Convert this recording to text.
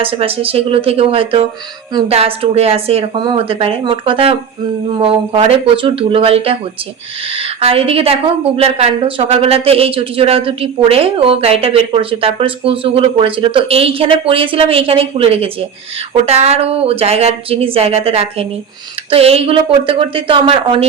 আশেপাশে, সেগুলো থেকেও হয়তো ডাস্ট উড়ে আসে, এরকমও হতে পারে। মোট কথা ঘরে প্রচুর ধুলোবালিটা হচ্ছে। আর এদিকে দেখো বুবলার কাণ্ড, সকালবেলাতে এই চটি জোড়া দুটি পরে ও গাড়িটা বের করেছিল, তারপরে স্কুল শুগুলো পরেছিল। তো এইখানে পরিয়েছিলাম, এইখানেই খুলে রেখেছে, ওটা আর ও জায়গার জিনিস জায়গাতে রাখেনি। তো এইগুলো করতে করতেই তো আমার অনেক।